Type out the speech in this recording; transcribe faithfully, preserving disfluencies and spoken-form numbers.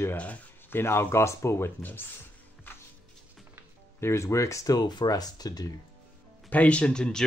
In our gospel witness. There is work still for us to do. Patient endurance.